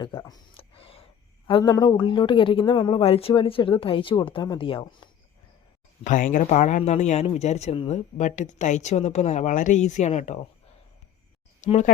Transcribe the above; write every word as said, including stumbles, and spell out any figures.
എടുക്കുക. അത് നമ്മുടെ ഉള്ളിലോട്ട് കയറിയിരിക്കുന്ന നമ്മൾ വലിച്ച് വലിച്ചെടുത്ത് തയ്ച്ച് കൊടുത്താൽ മതിയാവും. ഭയങ്കര പാടാണെന്നാണ് ഞാനും വിചാരിച്ചിരുന്നത്. ബട്ട് ഇത് തയ്ച്ച് വന്നപ്പോൾ വളരെ ഈസിയാണ് കേട്ടോ. നമ്മൾ.